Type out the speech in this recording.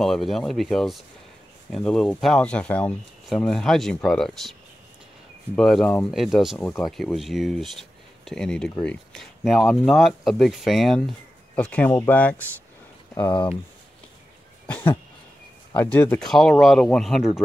Evidently, because in the little pouch I found feminine hygiene products. But it doesn't look like it was used to any degree. Now, I'm not a big fan of CamelBaks. I did the Colorado 100